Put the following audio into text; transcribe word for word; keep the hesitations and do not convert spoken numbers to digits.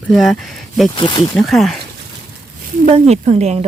เพื่อได้เก็บอีกเนาะค่ะ เบิ่งเห็ดผึ้งแดง